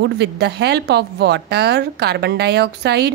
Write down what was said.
With the help of water, carbon dioxide.